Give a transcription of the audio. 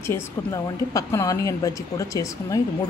చేసుకుందామండి. పక్కన ఆనియన్ బజ్జీ కూడా చేసుకుందాం. ఇది మూడు.